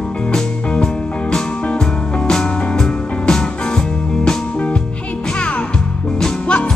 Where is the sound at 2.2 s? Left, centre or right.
Centre.